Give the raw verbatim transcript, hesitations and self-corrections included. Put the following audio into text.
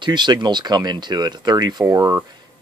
Two signals come into it, a thirty-four.